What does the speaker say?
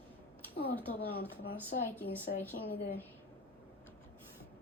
Ortadan ortadan sakin sakin gidelim.